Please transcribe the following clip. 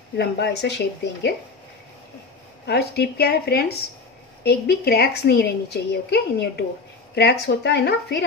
लंबा ऐसा शेप देंगे। आज टिप क्या है फ्रेंड्स, एक भी क्रैक्स नहीं रहनी चाहिए। Okay, in your dough cracks होता है ना, फिर।